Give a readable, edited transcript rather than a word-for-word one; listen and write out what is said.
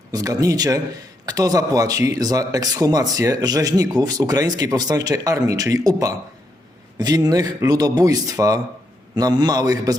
Zgadnijcie, kto zapłaci za ekshumację rzeźników z Ukraińskiej Powstańczej Armii, czyli UPA, winnych ludobójstwa na małych,